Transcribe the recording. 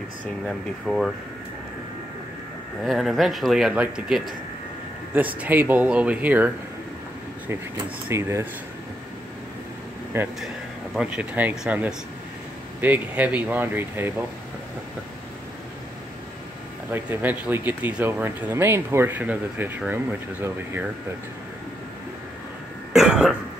You've seen them before. And eventually I'd like to get this table over here. See if you can see this. Got a bunch of tanks on this big heavy laundry table. I'd like to eventually get these over into the main portion of the fish room, which is over here, but